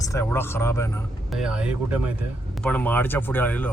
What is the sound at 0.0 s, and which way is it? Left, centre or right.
A man's voice, centre.